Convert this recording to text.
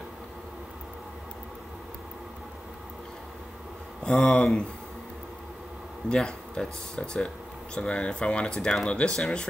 Yeah, that's it. So then if I wanted to download this image, for